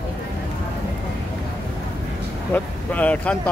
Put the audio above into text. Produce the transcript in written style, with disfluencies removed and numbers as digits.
ขั้นตอน